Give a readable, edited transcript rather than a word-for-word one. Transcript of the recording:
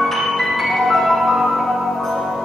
(no speech)